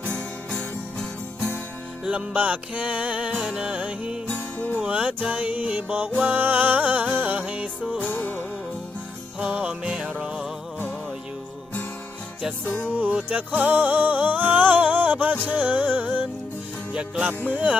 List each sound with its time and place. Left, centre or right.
0.0 s music: left
2.0 s music: right; by 3.7 s centre
3.7 s music: right
4.3 s music: left
4.8 s music: right
8.0 s music: left
9.5 s music: right
12.6 s music: left
12.9 s music: right
16.9 s music: right
17.4 s music: right